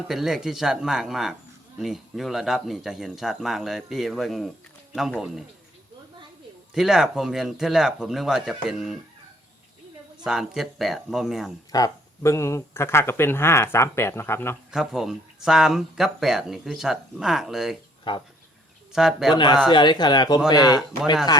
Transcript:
เป็นเลขที่ชัดมากมากๆนี่อยู่ระดับนี่จะเห็นชัดมากเลย พี่เบิ่งน้ำผมนี่ ที่แรกผมเห็นที่แรกผมนึกว่าจะเป็น378บ่แม่น ครับเบิ้งคักๆก็เป็น538นะครับเนาะ ครับผม3กับ8นี่คือชัดมากเลย ครับ ชัดแบบว่า บนหนาเสื้อเลยขนาดผมไป บ่น่า ไปถ่าย